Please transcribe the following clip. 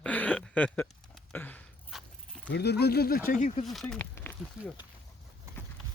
Dur dur dur dur dur, çekil kızım çekil. Tutuyor.